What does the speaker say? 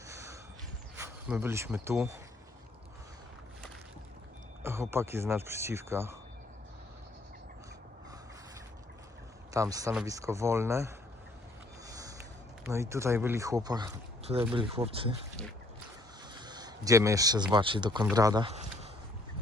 My byliśmy tu. A chłopaki z naprzeciwka. Tam stanowisko wolne. No i tutaj byli chłopcy. Idziemy jeszcze zobaczyć do Konrada.